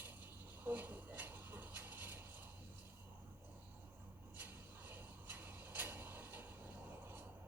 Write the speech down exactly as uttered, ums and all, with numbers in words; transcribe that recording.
Computer.